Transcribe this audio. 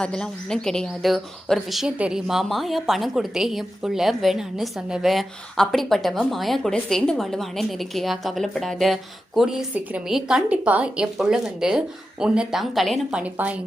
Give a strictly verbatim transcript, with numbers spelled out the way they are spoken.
அதெல்லாம் ஒன்றும் கிடையாது. ஒரு விஷயம் தெரியுமா, மாயா பணம் கொடுத்தே என் புள்ள வேணான்னு சொன்னவன். அப்படிப்பட்டவன் மாயா கூட சேர்ந்து வாழுவான்னு நினைக்கியா? கவலைப்படாத, கூடிய சீக்கிரமே கண்டிப்பாக என் புள்ள வந்து உன்னை தான் கல்யாணம் பண்ணிப்பான்.